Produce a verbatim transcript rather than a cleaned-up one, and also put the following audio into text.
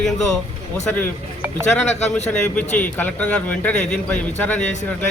జరిగిందో ఒకసారి విచారణ కమిషన్ వేయించి కలెక్టర్ గారు వెంటనే దీనిపై విచారణ చేసినట్లయితే.